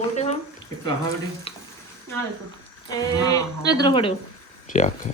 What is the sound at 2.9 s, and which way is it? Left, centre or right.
A man's voice, centre.